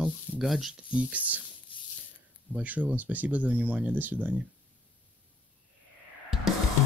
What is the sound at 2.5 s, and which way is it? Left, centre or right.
Speech, right.